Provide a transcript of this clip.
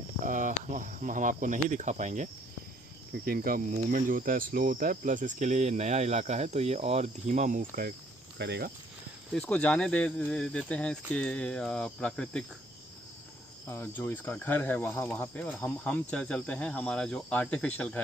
हम आपको नहीं दिखा पाएंगे क्योंकि इनका मूवमेंट जो होता है स्लो होता है, प्लस इसके लिए ये नया इलाका है तो ये और धीमा मूव करेगा। तो इसको जाने देते हैं इसके प्राकृतिक जो इसका घर है वहाँ पे, और हम चलते हैं हमारा जो आर्टिफिशियल घर।